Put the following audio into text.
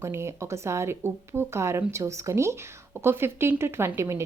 ఒకసారి ఉప్పు కారం చూసుకొని ఒక 15 to 20 minutes.